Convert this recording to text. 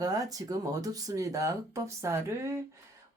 지금 어둡습니다. 흑법사를.